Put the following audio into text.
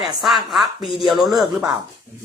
เนี่ยสร้างพระปีเดียวแล้วเลิกหรือเปล่า?